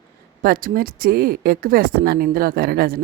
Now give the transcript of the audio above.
పచ్చిమిర్చి ఎక్కువ వేస్తున్నాను ఇందులో, ఒక అర డజను.